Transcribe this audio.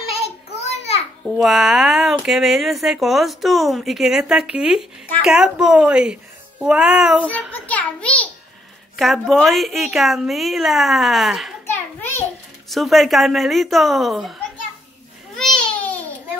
¡Wow! ¡Qué bello ese costume! ¿Y quién está aquí? Catboy. ¡Wow! Catboy y Camila. Super Carmelito.